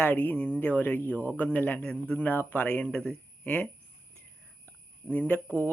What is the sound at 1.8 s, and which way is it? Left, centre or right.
Speech, centre.